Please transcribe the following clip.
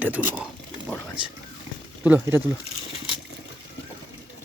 এটা তুলবো, বড় আছে, তুলো, এটা তুলো।